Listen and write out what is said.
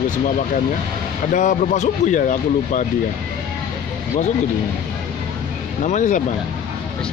Semua pakaiannya. Ada berapa suku ya? Aku lupa dia. Berapa suku dia? Namanya siapa?